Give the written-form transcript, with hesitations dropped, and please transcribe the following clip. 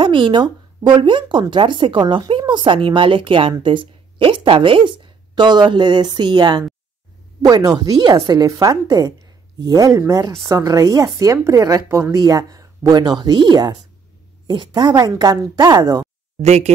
Camino volvió a encontrarse con los mismos animales que antes. Esta vez todos le decían: «Buenos días, elefante». Y Elmer sonreía siempre y respondía: «Buenos días». Estaba encantado de que